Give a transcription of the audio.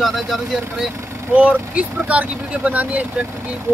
ज़्यादा से ज़्यादा शेयर करें। और किस प्रकार की वीडियो बनानी है इस ट्रैक्टर की वो।